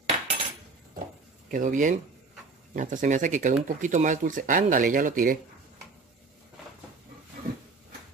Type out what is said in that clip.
Quedó bien. Hasta se me hace que quedó un poquito más dulce. Ándale, ya lo tiré.